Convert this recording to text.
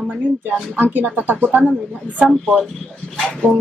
Naman yun dyan, ang kinatatakutan namin, example, kung